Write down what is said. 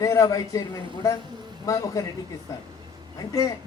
RERA vice chairman కూడా ఒక రెడ్డికి ఇస్తారు. అంటే.